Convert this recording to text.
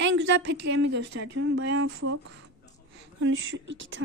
En güzel petlerimi göstereceğim. Bayan Fog. Hani şu iki tane.